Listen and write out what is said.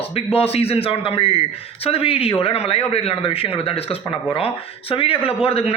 Bigg Boss season 7 Tamil. So இந்த வீடியோவில் நம்ம லைவ் அப்டேட்ல நடந்த விஷயங்கள் தான் டிஸ்கஸ் பண்ண போகிறோம். ஸோ வீடியோக்குள்ளே போகிறதுக்கு முன்னாடி